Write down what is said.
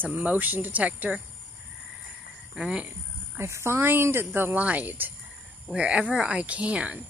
A motion detector. All right. I find the light wherever I can.